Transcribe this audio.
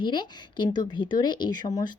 কিন্তু ভিতরে এই সমস্ত।